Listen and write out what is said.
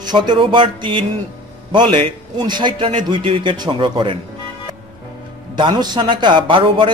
17 over 3 বলে 59 রানে 2টি উইকেট সংগ্রহ করেন। দানুশ সানাকা 12 ওভারে